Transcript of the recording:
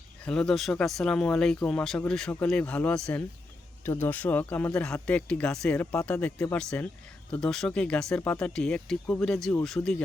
Hello দর্শক, আসসালামু আলাইকুম। আশা করি সকলেই ভালো আছেন। তো দর্শক, আমাদের হাতে একটি গাছের পাতা দেখতে পারছেন। তো দর্শক, এই গাছের পাতাটি একটি কবিরাজি ঔষধি।